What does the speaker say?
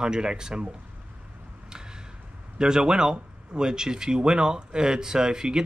100x symbol. There's a WinOLS, which if you WinOLS, it's if you get